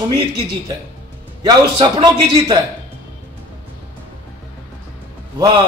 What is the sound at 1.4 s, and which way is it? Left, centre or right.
A man's voice, centre.